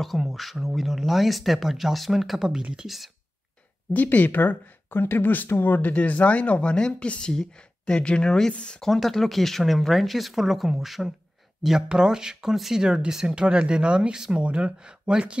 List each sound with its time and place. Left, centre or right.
0.0 s speech: centre
3.9 s speech: left
8.8 s speech: centre